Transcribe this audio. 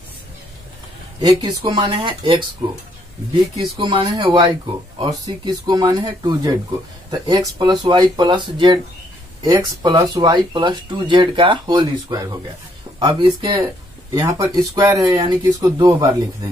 ए किसको माने है x को, बी किसको माने है y को, और सी किसको माने है 2z को। तो x plus y plus z, x plus y plus 2z का होल स्क्वायर हो गया। अब इसके यहाँ पर स्क्वायर है यानी कि इसको दो बार लिख देंगे।